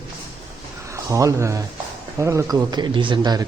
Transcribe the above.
Hall ஓரளவுக்கு okay, டீசெண்டாக இருக்குது.